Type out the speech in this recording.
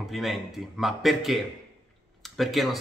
Complimenti, ma perché? Perché non